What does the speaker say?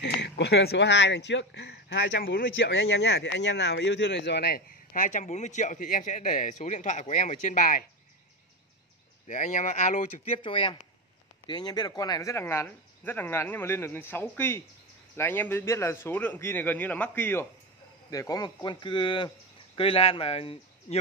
Con số 2 đằng trước 240 triệu nha anh em nhá. Thì anh em nào mà yêu thương này giò này 240 triệu thì em sẽ để số điện thoại của em ở trên bài để anh em alo trực tiếp cho em. Thì anh em biết là con này nó rất là ngắn, rất là ngắn nhưng mà lên được đến 6 ki. Là anh em biết là số lượng ki này gần như là mắc ki rồi. Để có một con cây lan mà nhiều.